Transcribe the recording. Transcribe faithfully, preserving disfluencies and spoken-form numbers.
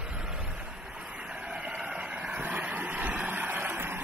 (no speech)